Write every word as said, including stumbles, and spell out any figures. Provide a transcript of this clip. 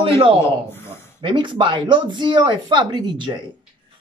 Only Love, remix by Lo Zio e Fabri D J.